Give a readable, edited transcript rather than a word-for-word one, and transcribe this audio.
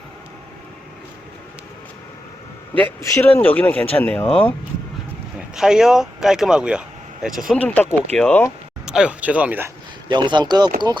네, 휠은 여기는 괜찮네요. 네, 타이어 깔끔하고요. 네, 저 손 좀 닦고 올게요. 아유, 죄송합니다. 영상 끊고.